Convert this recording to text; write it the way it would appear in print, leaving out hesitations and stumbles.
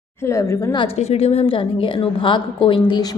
Hello everyone, आज के इस वीडियो में हम जानेंगे अनुभाग को इंग्लिश।